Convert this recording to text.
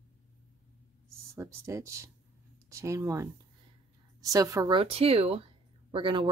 Slip stitch, chain 1. So for row 2, we're going to